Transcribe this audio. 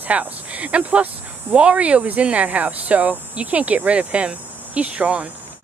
house. And plus, Wario is in that house, so you can't get rid of him. He's strong.